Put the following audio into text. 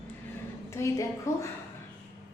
তো এই দেখো।